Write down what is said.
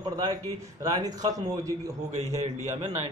संप्रदाय की राजनीति खत्म हो गई है इंडिया में।